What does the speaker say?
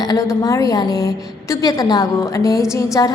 အလုပ်သမားတွေကလည်းသူ့ပြဿနာကိုအနည်းချင်းကြား။